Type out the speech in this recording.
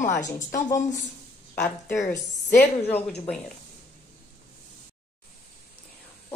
Vamos lá, gente. Então, vamos para o terceiro jogo de banheiro.